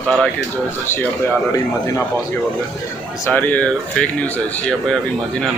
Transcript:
बता रहा कि जो है तो शिहाब भाई ऑलरेडी मदीना पहुंच गए बोल रहे। सारी फेक न्यूज़ है, शिहाब भाई अभी मदीना।